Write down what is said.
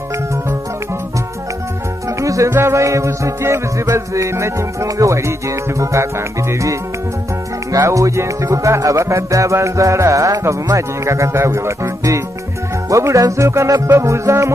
Ntuuse nzaalwa y'Ebusujja ebuzibaze Nakimpunge wali gye nsibuka kambitebye. Ng'awo gye nsibuka abakadde abanzaala Kavuma gye nkakasa bwe batudde. Wabula nsooka nabbabuuzaamu.